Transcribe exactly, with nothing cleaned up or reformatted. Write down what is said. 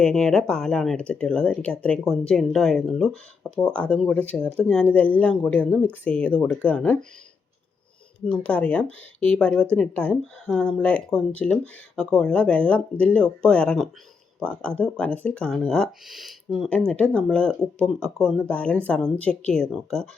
തേങ്ങയുടെ പാലാണ് എടുത്തിട്ടുള്ളത്. എനിക്ക് അത്രയും കൊഞ്ച് ഉണ്ടായിരുന്നുള്ളൂ. അപ്പോൾ അതും കൂടെ ചേർത്ത് ഞാനിതെല്ലാം കൂടി ഒന്ന് മിക്സ് ചെയ്ത് കൊടുക്കുകയാണ്. നമുക്കറിയാം, ഈ പരുവത്തിനിട്ടാലും നമ്മളെ കൊഞ്ചിലും ഒക്കെ ഉള്ള വെള്ളം ഇതിൽ ഒപ്പം ഇറങ്ങും. അപ്പോൾ അത് മനസ്സിൽ കാണുക. എന്നിട്ട് നമ്മൾ ഉപ്പും ഒക്കെ ഒന്ന് ബാലൻസ് ആണോ എന്ന് ചെക്ക് ചെയ്ത് നോക്കുക.